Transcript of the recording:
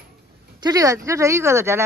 就这个，就这一个都摘了。